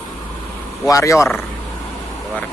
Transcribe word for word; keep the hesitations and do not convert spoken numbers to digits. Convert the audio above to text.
Warrior. Luar.